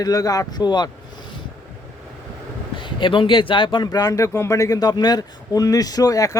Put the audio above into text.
লাগে 800 ওয়াট। এবং কি জাপান ব্র্যান্ডের কোম্পানি কিন্তু আপনার 1900।